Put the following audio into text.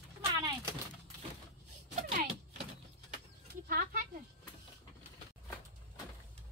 Cái bà này. Cái này. Đi phá phách này.